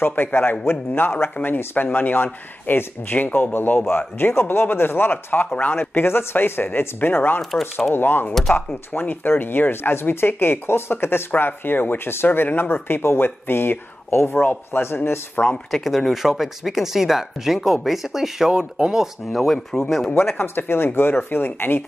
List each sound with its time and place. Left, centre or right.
0.0 s speech: left
15.7 s speech: centre
18.5 s speech: centre
19.3 s speech: centre
20.3 s speech: left